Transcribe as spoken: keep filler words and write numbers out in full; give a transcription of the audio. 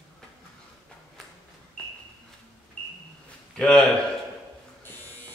Good.